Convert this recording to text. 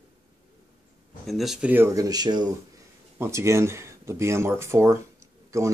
In this video we're going to show once again the BM Mark IV going